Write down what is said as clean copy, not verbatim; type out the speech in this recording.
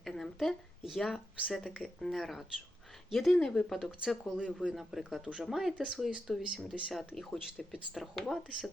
НМТ я все-таки не раджу. Єдиний випадок — це коли ви, наприклад, уже маєте свої 180 і хочете підстрахуватися.